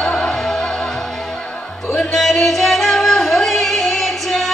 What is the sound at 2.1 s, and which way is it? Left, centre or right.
Music, centre.